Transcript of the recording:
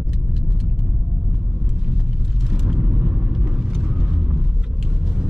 (no speech)